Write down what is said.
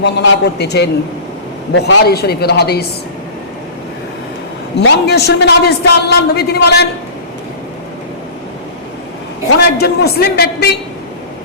বর্ণনা করতেছেন, বুখারী শরীফের হাদিস। মন দিয়ে শুনবেন হাদিসটা। আল্লাহ নবী তিনি বলেন, কোন একজন মুসলিম ব্যক্তি